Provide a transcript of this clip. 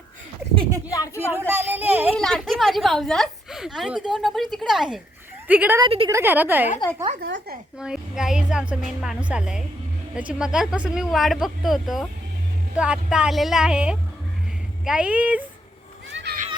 फिरून आलेली आहे. ही लाडकी माझी भाऊजास आणि ती दोन नंबरची तिकडे आहे. तिकडं नाही, तिकडं घरात आहे. घरात आहे का? घरात आहे. मग गाईज, आमचा मेन माणूस आलाय. त्याची मगापासून मी वाट बघतो होतो, तो आत्ता आलेला आहे गाईज.